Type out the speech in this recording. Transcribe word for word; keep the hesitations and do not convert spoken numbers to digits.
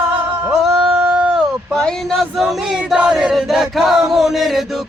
ও পাই না জমিদারের দেখা, মনের দুঃখ।